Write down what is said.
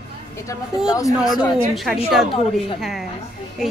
এটার মধ্যে খুব নরম শাড়িটা ধরে। হ্যাঁ, এই।